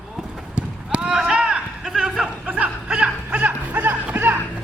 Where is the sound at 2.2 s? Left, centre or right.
Right.